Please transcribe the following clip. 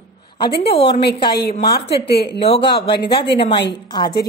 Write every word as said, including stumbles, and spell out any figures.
അതിന്റെ ഓർമ്മയ്ക്കായി മാർച്ച് എട്ട് ലോക വനിതാ ദിനമായി ആചരിക്കുന്നു.